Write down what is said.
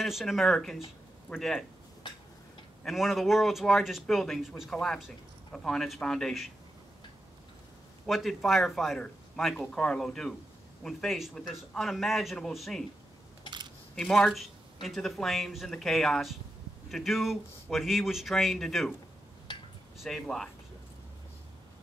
Innocent Americans were dead, and one of the world's largest buildings was collapsing upon its foundation. What did firefighter Michael Carlo do when faced with this unimaginable scene? He marched into the flames and the chaos to do what he was trained to do: save lives.